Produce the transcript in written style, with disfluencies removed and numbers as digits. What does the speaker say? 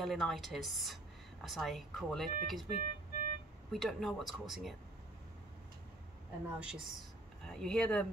Myelinitis, as I call it, because we don't know what's causing it. And now she's, you hear the